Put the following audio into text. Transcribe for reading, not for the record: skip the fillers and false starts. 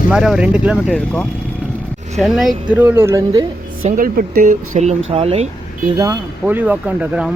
சுமார் ஒரு 2 கிலோமீட்டர் இருக்கும். சென்னை திருவள்ளூர்லேருந்து செங்கல்பட்டு செல்லும் சாலை இதுதான். போலிவாக்கன்ற கிராமம்.